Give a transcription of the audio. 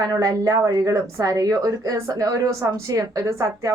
എല്ലാ വഴികളും സരയു ഒരു സംശയം, ഒരു സത്യ.